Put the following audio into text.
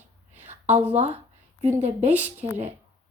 Allah günde 5 kere.